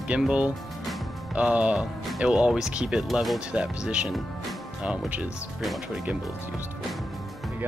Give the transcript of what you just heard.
Gimbal, it will always keep it level to that position, which is pretty much what a gimbal is used for. Hey